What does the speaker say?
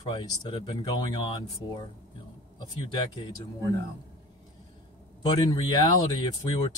Christ that have been going on for a few decades or more now. But in reality, if we were